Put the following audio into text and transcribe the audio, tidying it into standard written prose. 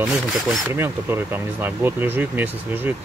Нужен такой инструмент, который там, не знаю, год лежит, месяц лежит.